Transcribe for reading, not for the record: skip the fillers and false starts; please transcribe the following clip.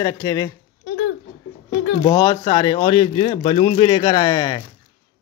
रखे हुए बहुत सारे, और ये बलून भी लेकर आया है।